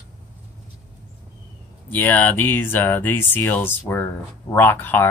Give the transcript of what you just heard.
Yeah, these seals were rock hard.